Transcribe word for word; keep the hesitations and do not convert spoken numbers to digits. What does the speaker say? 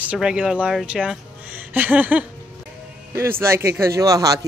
Just a regular large, yeah. You just like it 'cause you're a hockey.